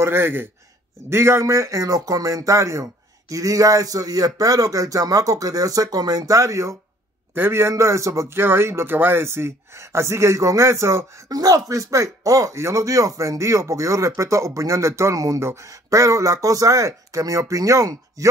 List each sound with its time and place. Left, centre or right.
0.0 s speech: right
7.3 s speech: right
8.4 s speech: right
11.2 s speech: right
15.1 s speech: right